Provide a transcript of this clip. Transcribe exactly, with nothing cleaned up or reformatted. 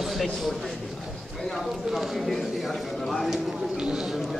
मैंने आपको काफी देर से याद कर रहा हूँ।